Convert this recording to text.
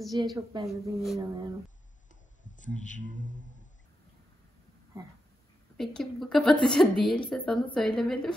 Kapatıcıya çok benzediğine inanıyorum. Peki bu kapatıcı değilse sana söylemedim.